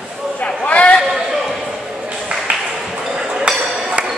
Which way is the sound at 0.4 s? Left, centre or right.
Left.